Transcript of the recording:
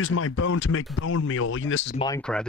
Use my bone to make bone meal. This is Minecraft.